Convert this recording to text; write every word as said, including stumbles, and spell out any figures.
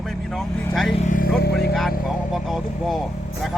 แม่พี่น้องที่ใช้รถบริการของอบตทุ่งโพนะครับ